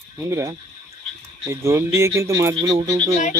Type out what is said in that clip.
বন্ধুরা, এই জল দিয়ে কিন্তু মাছগুলো উঠে উঠে উঠে।